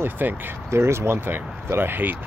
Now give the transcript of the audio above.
I think there is one thing that I hate.